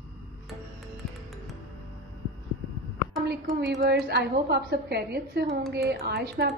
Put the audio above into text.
अस्सलाम viewers, I hope आप सब खैरियत से होंगे। आज मैं।